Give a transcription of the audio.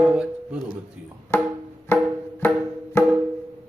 અવાજ બરોબર થયો.